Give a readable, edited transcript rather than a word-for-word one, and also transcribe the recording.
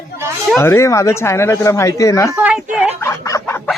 अरे, माझं चॅनल आहे, तुला माहिती आहे ना? माहिती आहे.